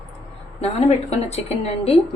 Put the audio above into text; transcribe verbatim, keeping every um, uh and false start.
నానబెట్టుకున్న చికెన్ అండి.